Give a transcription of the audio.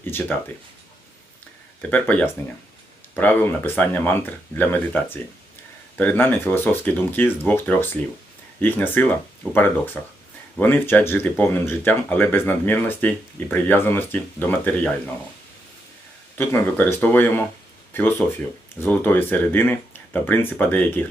І читати. Тепер пояснення правил написання мантр для медитації. Перед нами філософські думки з двох-трьох слів. Їхня сила у парадоксах. Вони вчать жити повним життям, але без надмірності і прив'язаності до матеріального. Тут ми використовуємо філософію золотої середини та принципа деяких.